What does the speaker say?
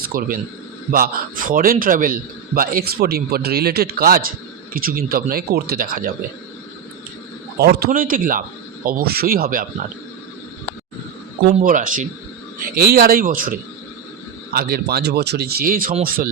করবেন বা foreign travel বা export import related কাজ কিছু কিন্তু আপনাকে করতে দেখা যাবে। অর্থনৈতিক লাভ অবশ্যই হবে আপনার। কুম্ভ রাশির এই 2.5 বছরে আগের 5 বছরে যে সমস্ত